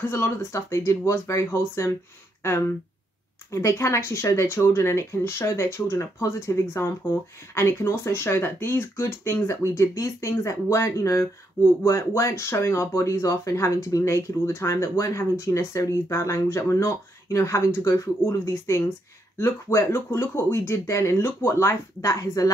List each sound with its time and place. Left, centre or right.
0.1 s speech: left
3.5 s speech: left